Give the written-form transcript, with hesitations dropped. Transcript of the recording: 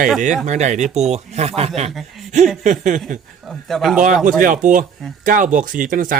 เด้ มาได้เด้ปู่ มาได้ แต่ว่า มันบ่ งวดที่แล้วปู่ 9 บวก 4 เป็น